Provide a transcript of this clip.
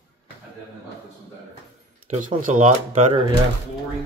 I definitely like this one better. This one's a lot better, yeah. Flooring.